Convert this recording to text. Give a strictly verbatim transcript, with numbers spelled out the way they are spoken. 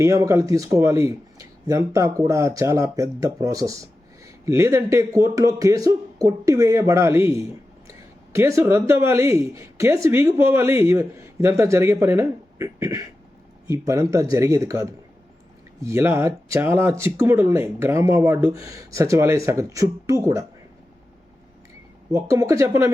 నియామకాలు తీసుకోవాలి. ఇదంతా కూడా చాలా పెద్ద ప్రాసెస్. లేదంటే కోర్టులో కేసు కొట్టివేయబడాలి, కేసు రద్దు అవ్వాలి, కేసు వీగిపోవాలి. ఇదంతా జరిగే పనేనా? ఈ పనంతా జరిగేది కాదు. ఇలా చాలా చిక్కుముడులు ఉన్నాయి గ్రామ వార్డు సచివాలయ శాఖ చుట్టూ కూడా. ఒక్క ముక్క చెప్పనా?